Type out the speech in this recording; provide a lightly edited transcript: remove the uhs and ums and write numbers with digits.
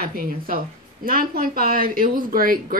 Opinion. So 9.5, it was great.